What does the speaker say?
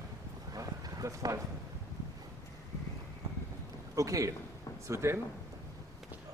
Ja, das passt. Okay, so then.